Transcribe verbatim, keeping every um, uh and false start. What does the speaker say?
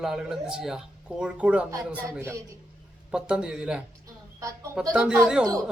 ആളുകൾ എന്ത് ചെയ്യുക, കോഴിക്കോട് അന്നേ ദിവസം വരിക. പത്താം തീയതി അല്ലേ? പത്താം തീയതി.